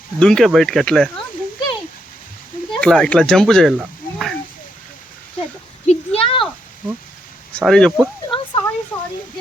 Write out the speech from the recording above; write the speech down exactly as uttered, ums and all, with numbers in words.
దుంకే బయటకి అట్లే. ఇట్లా ఇట్లా జంప్ చేయాల. విద్యా. సారీ చెప్పు. Sorry sorry.